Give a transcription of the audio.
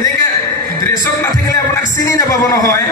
এনেকে ড্ৰেছত নাথাকিলে আপোনাক চিনি নাপাব নহয়।